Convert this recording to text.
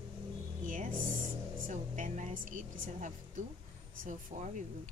Yes. So 10 minus 8, we still have 2. So 4, we will